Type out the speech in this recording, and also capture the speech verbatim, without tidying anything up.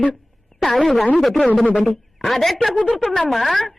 తాళాలు రాణి దగ్గర ఉండనివ్వండి. అదెట్లా కుదురుతుందమ్మా?